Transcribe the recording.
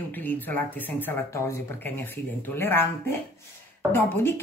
Utilizzo latte senza lattosio perché mia figlia è intollerante. Dopodiché